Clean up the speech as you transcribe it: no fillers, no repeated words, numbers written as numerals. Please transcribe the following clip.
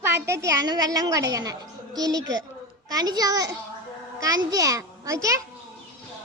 പാത്രത്തിലാണ് വെള്ളം കൊടുക്കണേ കിളിക്ക്. കാണിച്ചു തരാം. ഓക്കെ.